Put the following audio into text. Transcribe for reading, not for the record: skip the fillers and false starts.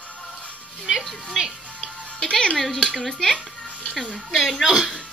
Nechutný. Jaká je moje lžička vlastně? Tahle. To je jedno.